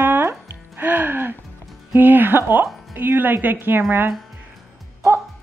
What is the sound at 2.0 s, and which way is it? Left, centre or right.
Speech, right.